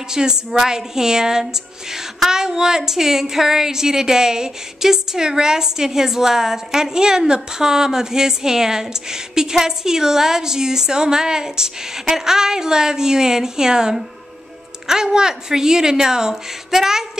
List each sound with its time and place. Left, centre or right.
0.1 s a woman's voice: centre